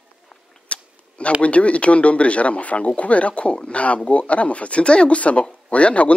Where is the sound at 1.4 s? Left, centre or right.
Left.